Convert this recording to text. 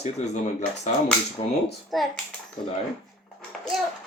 To jest domek dla psa. Mogę ci pomóc? Tak. To daj. Ja.